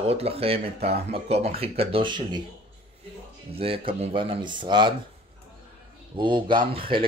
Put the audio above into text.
להראות לכם את המקום הכי קדוש שלי. זה כמובן המשרד. הוא גם חלק.